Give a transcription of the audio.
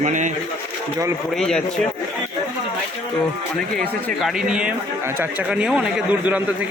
মানে জল পড়েই যাচ্ছে। তো অনেকে এসেছে গাড়ি নিয়ে, চার চাকা নিয়েও অনেকে দূর দূরান্ত থেকে।